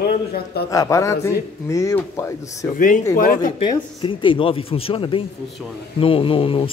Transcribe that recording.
Já tá Ah, barato, hein? Meu pai do céu. Vem 39, 40 peças. 39, funciona bem? Funciona. Não.